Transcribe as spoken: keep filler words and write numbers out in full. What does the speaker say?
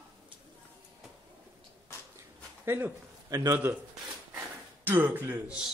Hey, look, another Douglas.